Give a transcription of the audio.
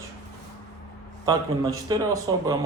Так він на 4 особи, а